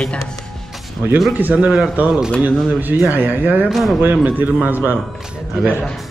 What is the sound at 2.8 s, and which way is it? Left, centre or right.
Speech, right.